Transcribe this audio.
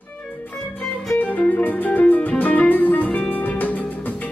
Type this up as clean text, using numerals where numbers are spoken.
(no speech)